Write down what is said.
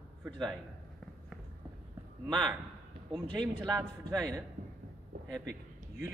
Verdwijnen. Maar om Jamie te laten verdwijnen, heb ik jullie.